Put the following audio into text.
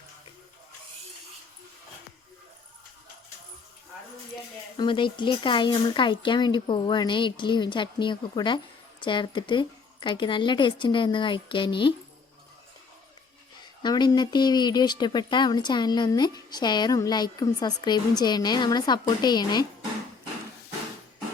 നമ്മുടെ ഇഡ്ഡലിയൊക്കെ ആയി നമ്മൾ കഴിക്കാൻ വേണ്ടി പോവുകയാണ്. ഇഡ്ഡലിയും ചട്നിയൊക്കെ കൂടെ ചേർത്തിട്ട് കഴിക്കാൻ നല്ല ടേസ്റ്റ് ഉണ്ടായിരുന്നു കഴിക്കാൻ. നമ്മുടെ ഇന്നത്തെ ഈ വീഡിയോ ഇഷ്ടപ്പെട്ടാൽ നമ്മുടെ ചാനലൊന്ന് ഷെയറും ലൈക്കും സബ്സ്ക്രൈബും ചെയ്യണേ, നമ്മളെ സപ്പോർട്ട് ചെയ്യണേ.